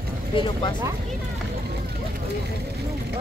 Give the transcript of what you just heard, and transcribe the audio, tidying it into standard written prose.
Pilo pasa.